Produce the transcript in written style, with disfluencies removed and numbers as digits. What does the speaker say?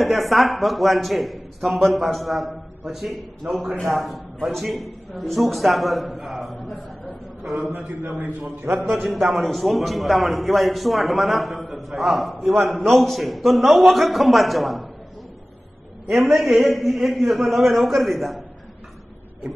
ત્યાં 7 ભગવાન છે. સ્તંભન પાર્શ્વનાથ, પછી નવખંડા, પછી સુખસાગર, રત્ન ચિંતામણી, સોમ ચિંતામણી, એવા 108 માંના, હા, એવા 9 છે. તો 9 વખત ખંભાત જવાનું. એમ નહીં કે એક દિવસમાં નવે નવ કરી દીધા.